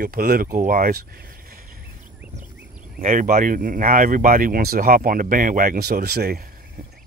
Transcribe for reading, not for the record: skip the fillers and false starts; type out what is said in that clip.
Political wise. Everybody wants to hop on the bandwagon, so to say.